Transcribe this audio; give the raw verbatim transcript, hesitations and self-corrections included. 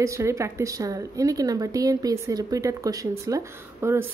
Study practice channel. இன்றைக்கி நம்ம TNPSC repeated கொஷின்ஸில் ஒரு.